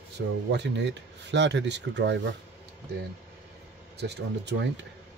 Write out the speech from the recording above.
So what you need, flathead screwdriver, then just on the joint.